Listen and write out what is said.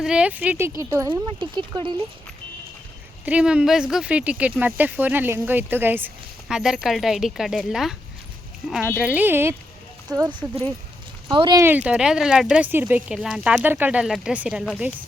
ಆದರೆ free ticket Yellamma ticket ಕೊಡಿಲಿ. Three ಮೆಂಬರ್ಸ್ಗೂ free ticket. ಮತ್ತು ಫೋನಲ್ಲಿ ಹೆಂಗೋ ಇತ್ತು guys, Aadhaar card, ID card ಎಲ್ಲ ಅದರಲ್ಲಿ ತೋರಿಸಿದ್ರಿ. ಅವ್ರೇನು ಹೇಳ್ತವ್ರೆ, ಅದರಲ್ಲಿ ಅಡ್ರೆಸ್ ಇರಬೇಕೆಲ್ಲ ಅಂತ. ಆಧಾರ್ ಕಾರ್ಡಲ್ಲಿ ಅಡ್ರೆಸ್ ಇರಲ್ವಾ ಗೈಸ್?